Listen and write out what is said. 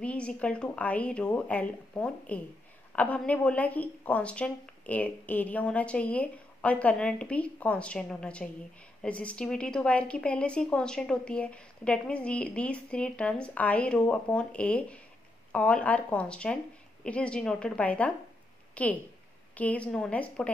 V is equal to I rho L upon A. अब हमने बोला कि कांस्टेंट एरिया होना चाहिए और करंट भी कांस्टेंट होना चाहिए। रेजिस्टिविटी तो वायर की पहले से ही कांस्टेंट होती है, तो that means these three terms I rho upon A all are constant. It is denoted by the K. K is known as potential.